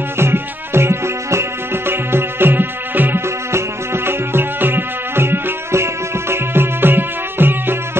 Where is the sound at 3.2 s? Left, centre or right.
Right.